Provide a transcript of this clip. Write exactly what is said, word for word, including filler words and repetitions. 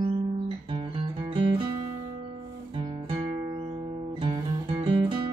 (no speech)